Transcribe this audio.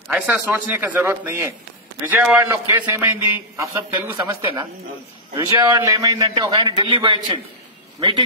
ऐसा सोचने का जरूरत नहीं है. విజయవాడలో కేసు ఏమైంది? ఆప్ సబ్ తెలుగు సమస్తేనా? విజయవాడలో ఏమైందంటే ఒక ఆయన ఢిల్లీ పోయి వచ్చిండు, మీటింగ్.